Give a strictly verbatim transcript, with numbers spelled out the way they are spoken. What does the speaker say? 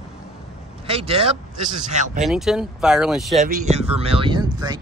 Hey Deb, this is Hal Pennington, Fireland Chevy in Vermilion. Thank